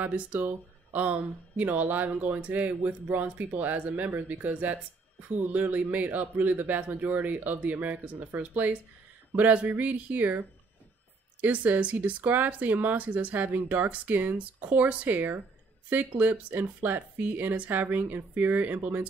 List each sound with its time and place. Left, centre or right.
0.1 s speech: right
11.4 s speech: right